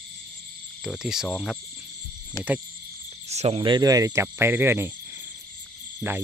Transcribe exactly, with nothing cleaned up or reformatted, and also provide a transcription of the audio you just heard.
ตัวที่สองครับ นี่ถ้า ส่งเรื่อยๆจับไปเรื่อยๆนี่ ได้